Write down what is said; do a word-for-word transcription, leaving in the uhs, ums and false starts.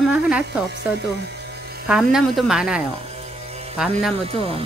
하나 더 없어도 밤나무도 많아요. 밤나무도.